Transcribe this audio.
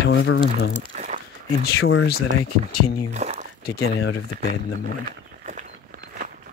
However remote, ensures that I continue to get out of the bed in the morning.